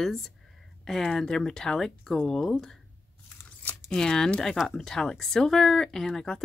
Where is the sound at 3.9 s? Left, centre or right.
Centre.